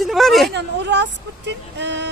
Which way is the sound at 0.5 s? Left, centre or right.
Right.